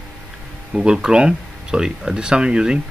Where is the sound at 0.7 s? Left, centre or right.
Centre.